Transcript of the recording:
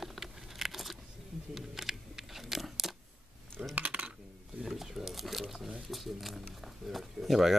17. Brennan is making good strategy, cost an accuracy of 9 there. Yeah, but I got.